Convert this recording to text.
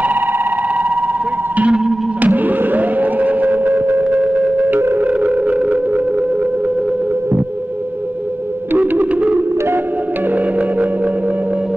(no speech)